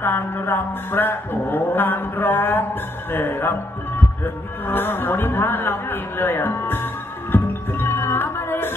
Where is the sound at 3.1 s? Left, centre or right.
Left.